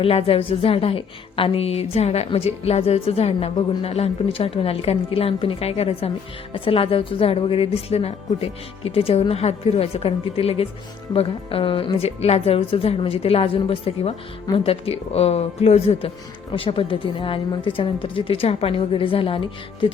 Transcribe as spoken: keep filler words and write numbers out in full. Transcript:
लाजाळूचं झाड आहे आणि झाडा म्हणजे लाजाळूचं झाड ना बघून ना लहानपणीची आठवण आली, कारण की लहानपणी काय करायचं आम्ही, असं लाजाळूचं झाड वगैरे दिसलं ना कुठे की त्याच्यावरनं हात फिरवायचं, कारण की ते लगेच बघा म्हणजे लाजाळूचं झाड म्हणजे ते लाजून बसतं किंवा म्हणतात की क्लोज होतं अशा पद्धतीने. आणि मग त्याच्यानंतर जिथे चहा पाणी वगैरे झालं आणि तिथून.